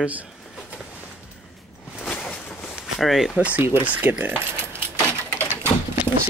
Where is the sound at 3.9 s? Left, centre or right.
Right.